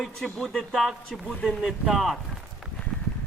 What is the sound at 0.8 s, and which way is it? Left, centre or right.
Speech, centre.